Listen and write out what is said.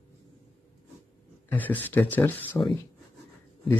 As a stretchers, sorry, this.